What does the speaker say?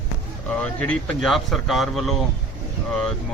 جیہڑی پنجاب سرکار ولوں۔